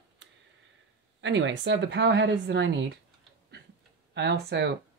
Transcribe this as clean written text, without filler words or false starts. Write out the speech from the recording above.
Anyway, so I have the power headers that I need. I also